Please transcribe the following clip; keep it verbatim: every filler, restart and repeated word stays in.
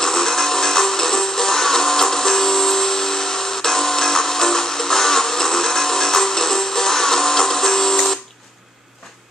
(no speech)